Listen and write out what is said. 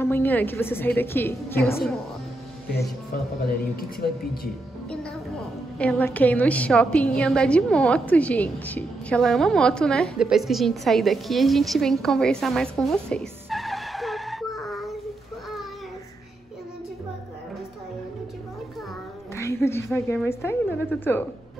Amanhã que você sair daqui, que você... Pede, fala pra galerinha, o que que você vai pedir? Eu não vou. Ela quer ir no shopping e andar de moto, gente. Que ela ama moto, né? Depois que a gente sair daqui, a gente vem conversar mais com vocês. Tá quase, quase. Indo devagar, mas tá indo devagar. Tá indo devagar, mas tá indo, né, Tutu?